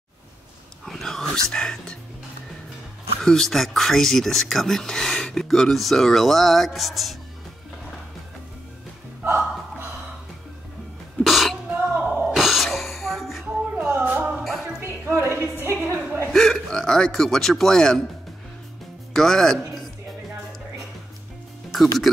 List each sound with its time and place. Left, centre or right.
0.8 s whispering: centre
1.5 s speech: centre
3.2 s speech: centre
9.2 s hiccup: right
11.2 s throat clearing: centre
12.0 s a sound: centre
12.4 s a sound: centre
13.7 s music: right
14.4 s music: centre
14.8 s a sound: right
16.3 s speech: centre
19.1 s speech: centre
21.7 s speech: centre